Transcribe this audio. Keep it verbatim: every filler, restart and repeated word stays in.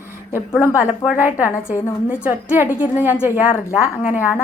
എപ്പോഴും പലപ്പോഴായിട്ടാണ് ചെയ്യുന്നത്, ഒന്നിച്ചൊറ്റയടിക്കിരുന്ന് ഞാൻ ചെയ്യാറില്ല. അങ്ങനെയാണ്.